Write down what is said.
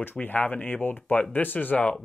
Which we have enabled, but this is